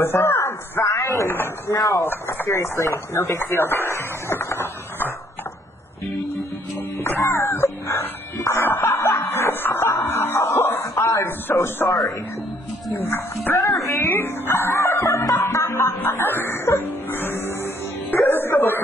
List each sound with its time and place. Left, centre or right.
0.0 s speech: left
2.0 s speech: left
7.0 s speech: left
8.6 s music: left
12.9 s speech: left
14.5 s music: left